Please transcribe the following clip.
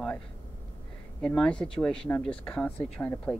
Life. In my situation, I'm just constantly trying to play.